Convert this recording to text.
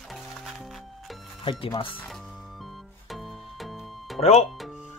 入っています。これを。